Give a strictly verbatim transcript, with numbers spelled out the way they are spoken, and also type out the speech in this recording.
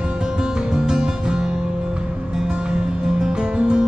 (no speech)